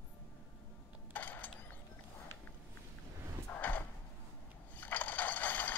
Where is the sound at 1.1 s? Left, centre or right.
Left.